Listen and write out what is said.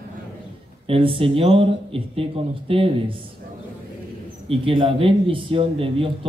El Señor esté con ustedes y que la bendición de Dios.